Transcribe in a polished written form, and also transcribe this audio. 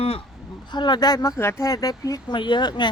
เพราะเราได้มะเขือเทศได้พริกมาเยอะไง